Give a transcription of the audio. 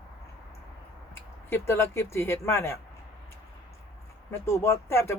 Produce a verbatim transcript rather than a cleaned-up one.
คลิปแต่ละคลิปที่เฮ็ดมาเนี่ย แม่ตู่บ่แทบจะ